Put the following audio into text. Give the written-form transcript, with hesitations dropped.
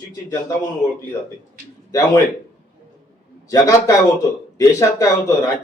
सुशिक्षित जनता म्हणून ओळखली जाते. त्यामुळे जगात काय होतं, देशात काय होतं, राज्यात.